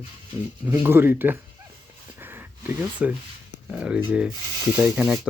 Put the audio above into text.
ঘড়িটা, ঠিক আছে। আর এই যে এটা এখানে একটা।